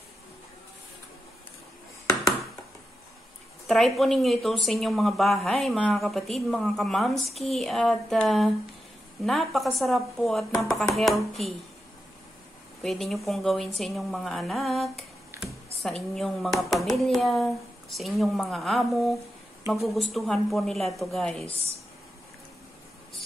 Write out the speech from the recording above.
Try po ninyo ito sa inyong mga bahay, mga kapatid, mga kamamski, at napakasarap po at napaka-healthy. Pwede nyo pong gawin sa inyong mga anak, sa inyong mga pamilya, sa inyong mga amo. Magugustuhan po nila to, guys.